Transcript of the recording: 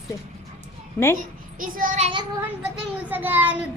નહીં. ઈ છોકરાને રોહન પતંગ સગાવાનું.